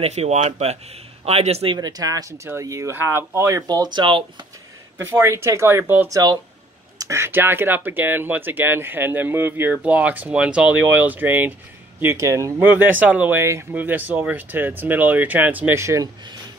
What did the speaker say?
If you want, but I just leave it attached until you have all your bolts out. Before you take all your bolts out, jack it up again, once again, and then move your blocks once all the oil's drained. You can move this out of the way, move this over to its middle of your transmission.